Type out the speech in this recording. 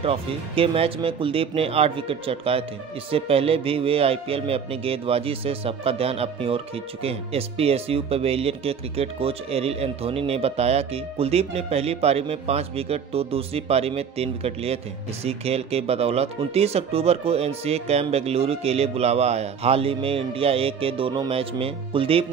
Trophy के match में कुलदीप ने 8 विकेट चटकाए थे। इससे पहले भी वे आईपीएल में अपनी गेंदबाजी से सबका ध्यान अपनी ओर खींच चुके हैं। एसपीएसयू पवेलियन के cricket coach aryl Anthony ने बताया कि कुलदीप ने पहली पारी में 5 विकेट तो दूसरी पारी में 3 विकेट लिए थे। इसी खेल के बदौलत 29 अक्टूबर को एनसीए कैंप बेंगलुरु के लिए बुलावा आया। हाल ही में इंडिया ए के दोनों मैच में कुलदीप